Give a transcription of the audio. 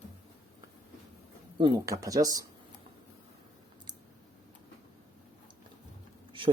Unlock yapacağız. Şöyle.